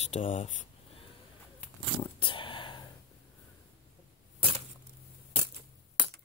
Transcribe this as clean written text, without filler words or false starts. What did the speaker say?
Stuff. What?